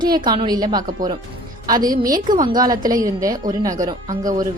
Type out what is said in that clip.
இன்றைய காணொலியில பார்க்க போறோம். அது மேற்கு வங்காளத்துல இருந்த ஒரு நகரம். அங்க ஒரு